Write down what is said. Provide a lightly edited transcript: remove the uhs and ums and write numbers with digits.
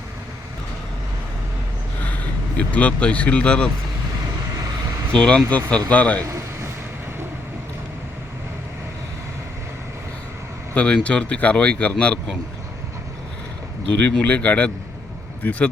इथलं तहसीलदारच चोरांचा सरदार आहे, तर यांच्यावरती कारवाई करणार कोण? दुरी मुले गाड्या दिसत.